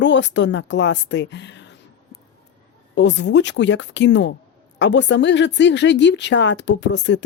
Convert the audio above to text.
Просто накласти озвучку, як в кіно. Або самих же цих же дівчат попросити.